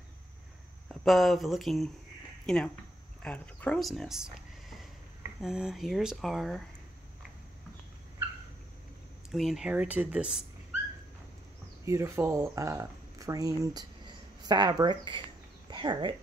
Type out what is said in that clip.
Above, looking, you know, out of a crow's nest. Here's our, we inherited this beautiful framed fabric parrot.